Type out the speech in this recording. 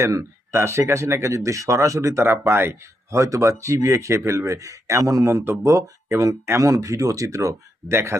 তা শেখ হাসিনাকে যদি সরাসরি তারা পায়, হয়তোবা চিবিয়ে খেয়ে ফেলবে, এমন মন্তব্য এবং এমন ভিডিও চিত্র দেখা।